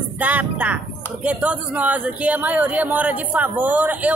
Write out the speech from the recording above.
Data, porque todos nós aqui, a maioria mora de favor. Eu